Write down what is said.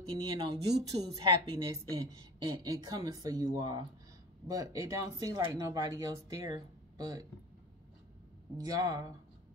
In on YouTube's happiness and coming for you all. But it don't seem like nobody else there but y'all.